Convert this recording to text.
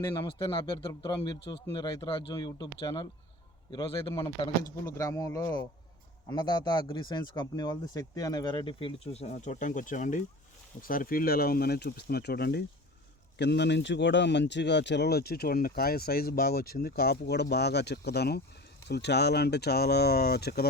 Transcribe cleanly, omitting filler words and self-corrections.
నమస్తే, నా పేరు తిరుపతిరావు. మీరు చూస్తుంది రైతు రాజ్యం యూట్యూబ్ ఛానల్. ఈరోజు అయితే మనం పెనుగంచిప్రోలు గ్రామంలో అన్నదాత agri science company వాళ్ళది శక్తి అనే వెరైటీ ఫీల్డ్ చూడటానికి వచ్చామండి. ఒకసారి ఫీల్డ్ ఎలా ఉందనేది చూపిస్తున్నా చూడండి. కింద నుంచి కూడా మంచిగా చిలలు వచ్చి చూడండి, కాయ సైజు బాగా వచ్చింది. కాపు కూడా బాగా చిక్కదనం, అసలు చాలా అంటే చాలా చిక్కదనం.